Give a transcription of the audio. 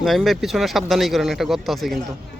নাইম ভাই পিছনে সাবধানেই করেন, একটা গর্ত আছে কিন্তু।